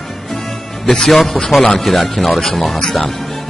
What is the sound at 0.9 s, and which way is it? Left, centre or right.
A man's voice, centre.